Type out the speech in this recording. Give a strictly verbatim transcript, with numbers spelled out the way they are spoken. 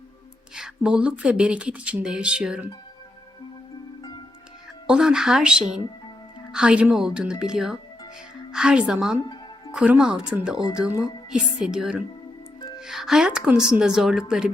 Bolluk ve bereket içinde yaşıyorum. Olan her şeyin hayrıma olduğunu biliyor. Her zaman koruma altında olduğumu hissediyorum. Hayat konusunda zorlukları